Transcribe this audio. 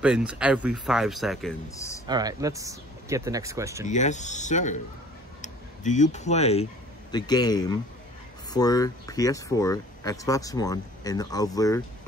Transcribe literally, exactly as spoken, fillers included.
Happens every five seconds. All right, let's get the next question. Yes, sir. Do you play the game for P S four, Xbox One, and other